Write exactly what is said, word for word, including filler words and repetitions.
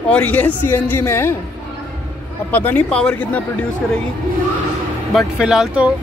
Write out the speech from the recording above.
और ये C N G में है। अब पता नहीं पावर कितना प्रोड्यूस करेगी, बट फिलहाल तो।